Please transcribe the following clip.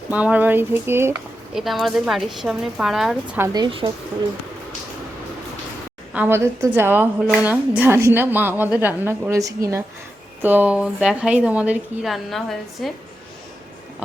মামার বাড়ি থেকে। এটা আমাদের বাড়ির সামনে পাড়ার ছাদের সব ফুল। আমাদের তো যাওয়া হলো না, জানি না মা আমাদের রান্না করেছে কি না। তো দেখাই তোমাদের কি রান্না হয়েছে।